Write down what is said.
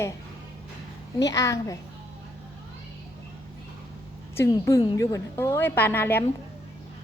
นี่อ่างไป จึงปึงอยู่พุ่นโอ้ยปลานาแหลม